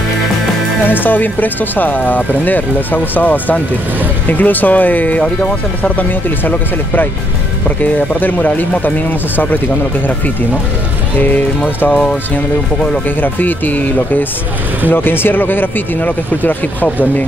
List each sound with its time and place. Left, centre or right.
0.8 s speech: left
7.6 s speech: left
11.1 s speech: left
11.9 s speech: centre
13.2 s speech: left